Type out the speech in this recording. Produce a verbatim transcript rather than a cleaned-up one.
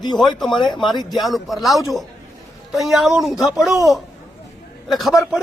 હોય તો મને મારી ધ્યાન ઉપર લાવજો. તો અહીંયા આવો ને ઊંધા પડો એટલે ખબર પડે.